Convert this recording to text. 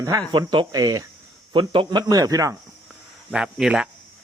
ทางฝนตก ฝนตกมัดเมื่อพี่น้อง นะครับ นี่แหละ